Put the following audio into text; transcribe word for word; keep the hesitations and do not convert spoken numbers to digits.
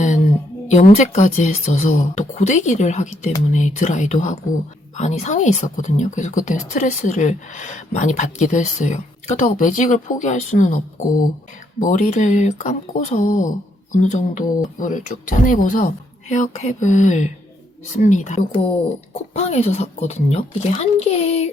염색까지 했어서 또 고데기를 하기 때문에 드라이도 하고 많이 상해 있었거든요. 그래서 그때 스트레스를 많이 받기도 했어요. 그렇다고 매직을 포기할 수는 없고 머리를 감고서 어느 정도 물을 쭉 짜내고서 헤어캡을 씁니다. 이거 쿠팡에서 샀거든요. 이게 한 개에